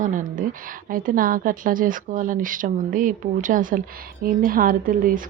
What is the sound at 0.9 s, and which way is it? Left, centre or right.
A woman's voice, right.